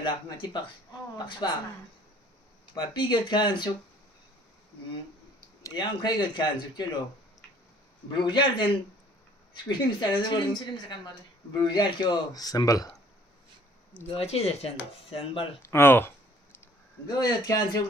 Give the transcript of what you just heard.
ལ་ང་ཏི་པགས་པ། པ་པི་གི་ཁན་སུག། ཡང་ཁའི་གི་ཁན་སུག་ཅི་ལོ། བྲུ་ཇར་དེན་སྐུ་རིམ་ས་ལ་ཆི་རིམ་ཆི་རིམ་ཟེར་ཁན་བོ་ལེ། བྲུ་ཇར་ཅོ། སེམ་བལ། དོ་ཅི་ཟེར་ཅན་སེམ་བལ། ཨོ། དོ་ཡོད་ཁན་སུག།